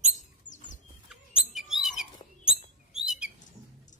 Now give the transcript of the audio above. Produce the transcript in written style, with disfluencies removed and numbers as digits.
(no speech)